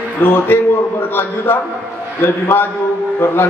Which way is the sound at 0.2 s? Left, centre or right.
Left.